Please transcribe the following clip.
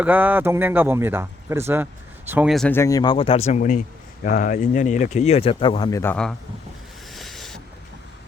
가 동네인가 봅니다. 그래서 송해 선생님하고 달성군이 인연이 이렇게 이어졌다고 합니다.